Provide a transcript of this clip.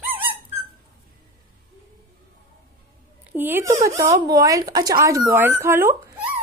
ये तो बताओ बॉइल्ड, अच्छा आज बॉइल्ड खा लो।